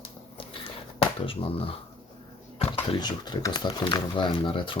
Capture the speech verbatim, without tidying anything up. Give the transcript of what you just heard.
Też mam na kartridżu, którego ostatnio dorwałem na Retro.